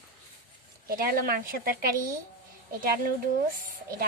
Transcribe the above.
এটা হলো মাংস তরকারি, এটা নুডলস, এটা।